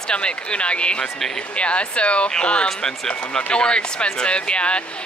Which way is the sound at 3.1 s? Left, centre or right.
Left.